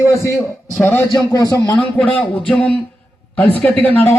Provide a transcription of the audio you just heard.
ఆదివాసీ స్వరాజ్యం కోసం మనం కూడా ఉద్యమం కలిసికట్టుగా నడవాలి.